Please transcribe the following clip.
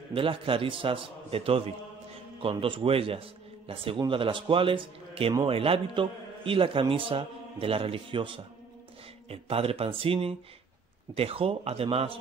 De las Clarisas de Todi, con dos huellas, la segunda de las cuales quemó el hábito y la camisa de la religiosa. El padre Panzini dejó además